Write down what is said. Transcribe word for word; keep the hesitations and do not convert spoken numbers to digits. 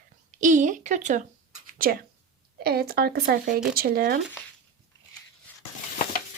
İyi, kötü. C. Evet, arka sayfaya geçelim.